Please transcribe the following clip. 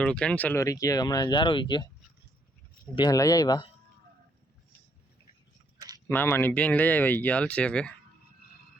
થોડું કેન્સલ વળી કે હમણાં જારો કે બેન લઈ આવ્યા, મામાની બેન લઈ આવ્યા, ગયા હાલશે હવે.